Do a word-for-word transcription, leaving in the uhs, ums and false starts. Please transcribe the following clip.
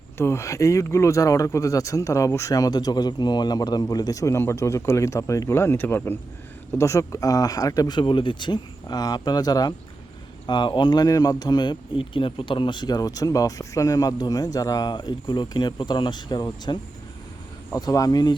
তো এই ইটগুলো যারা অর্ডার করতে যাচ্ছেন তারা অবশ্যই আমাদের যোগাযোগ মোবাইল নাম্বারটা আমি বলে দিচ্ছি, ওই নাম্বার যোগাযোগ করলে কিন্তু আপনারা ইটগুলো নিতে পারবেন। তো দর্শক, আরেকটা বিষয় বলে দিচ্ছি, আপনারা যারা অনলাইনের মাধ্যমে ইট কেনার প্রতারণার শিকার হচ্ছেন বা অফলাইনের মাধ্যমে যারা ইটগুলো কিনে প্রতারণার শিকার হচ্ছেন, অথবা আমি নিজে।